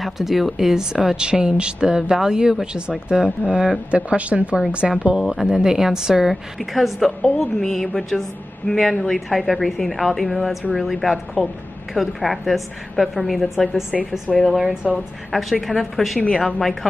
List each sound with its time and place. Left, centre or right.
0.0 s speech: centre; by 5.2 s right
5.3 s speech: centre
7.1 s a woman's voice: centre